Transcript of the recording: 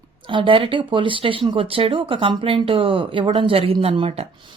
డైరెక్ట్గా పోలీస్ స్టేషన్కి వచ్చాడు. ఒక కంప్లైంట్ ఇవ్వడం జరిగిందనమాట.